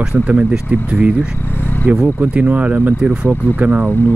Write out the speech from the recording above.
Gostam também deste tipo de vídeos. Eu vou continuar a manter o foco do canal.